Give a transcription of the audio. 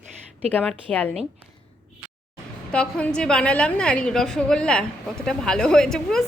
ঠিক আমার খেয়াল নেই। তখন যে বানালাম না রসগোল্লা, কতটা ভালো হয়েছে, পুরো।